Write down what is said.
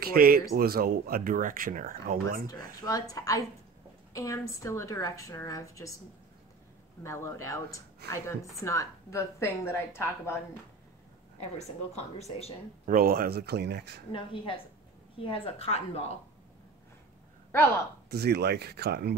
Kate was a directioner, a one. Well, I am still a directioner. I've just mellowed out. I don't. It's not the thing that I talk about in every single conversation. Rolo has a Kleenex. No, he has a cotton ball. Rolo. Does he like cotton